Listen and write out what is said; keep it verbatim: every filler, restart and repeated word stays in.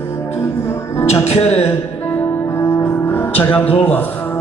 Čakere, čagandrola.